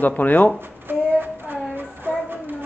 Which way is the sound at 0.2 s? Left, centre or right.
Left.